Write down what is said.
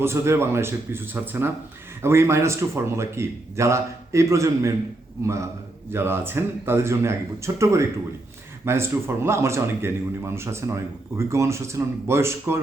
বছর ধরে বাংলাদেশের পিছু ছাড়ছে না। এবং এই -2 ফর্মুলা কি, যারা এই প্রজন্মের যারা আছেন তাদের জন্য আগে ছোট্ট করে একটু বলি। -2 ফর্মুলা, আমার চেয়ে অনেক জ্ঞানী গুণী মানুষ আছেন, অনেক অভিজ্ঞ মানুষ আছেন, অনেক বয়স্ক।